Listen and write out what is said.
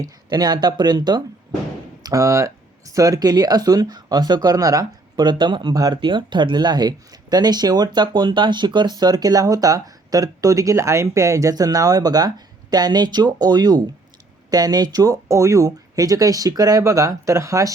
त्याने आतापर्यंत सर केली असून असं करणारा प्रथम भारतीय ठरलेला आहे. त्याने शेवटचा कोणता शिखर सर केला होता? तर तो देखील IMP आहे, ज्याचं नाव आहे बघा टॅनेचो ओयू. टॅनेचो ओयू हे जे काही शिखर आहे बघा, तर हा.